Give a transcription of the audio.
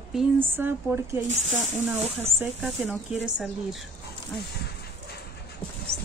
Pinza porque ahí está una hoja seca que no quiere salir. Ay.